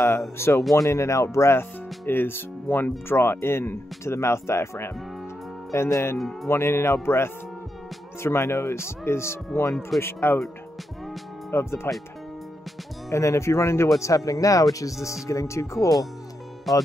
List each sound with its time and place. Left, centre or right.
0.4 s speech: left
6.1 s speech: centre
6.5 s speech: left
11.5 s speech: left
13.1 s speech: left
13.9 s speech: left
15.2 s speech: left
16.7 s speech: centre